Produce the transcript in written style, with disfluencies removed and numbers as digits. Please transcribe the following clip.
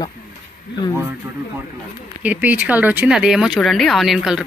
Total four colours. ఇది peach colour వచ్చింది, అదేమో చూడండి ఆనియన్ కలర్.